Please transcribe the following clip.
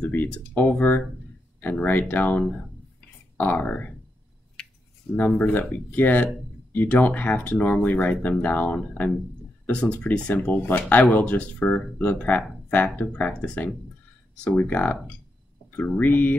The beads over and write down our number that we get. You don't have to normally write them down. This one's pretty simple, but I will just for the fact of practicing. So we've got 3.